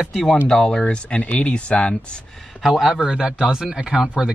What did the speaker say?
$51.80. However, that doesn't account for the